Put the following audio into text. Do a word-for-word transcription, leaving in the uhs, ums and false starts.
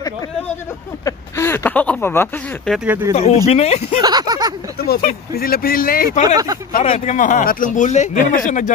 Tao ka pa ba? Teka, teka, teka. Taubi na eh. Ito mo, pisil na pisil na eh. Pare, pare, tingnan mo ha. Tatlong bule. Hindi naman siya nag